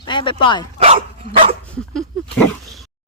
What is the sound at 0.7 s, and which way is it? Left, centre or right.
Dog, centre.